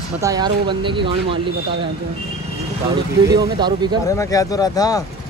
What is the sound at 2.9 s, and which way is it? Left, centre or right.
Speech, centre.